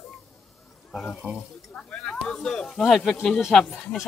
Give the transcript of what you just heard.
Nur halt wirklich, ich habe nicht